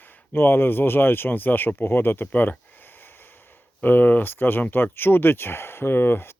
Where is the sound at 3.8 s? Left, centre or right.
Left.